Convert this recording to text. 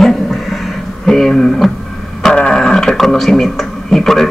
Para reconocimiento. Y por el